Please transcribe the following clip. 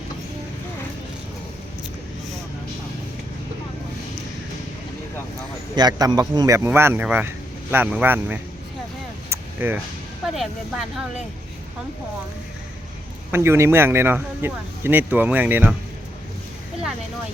อยากตำบักหุ่งแบบมื้อวานใช่ปะร้านมื้อวานไหม แซ่บแม่ เออ ปลาแดกแบบบ้านเฮาเลย หอม มันอยู่ในเมืองเลยเนาะ นัว อยู่ในตัวเมืองเลยเนาะ ๆเป็นร้านน้อยๆ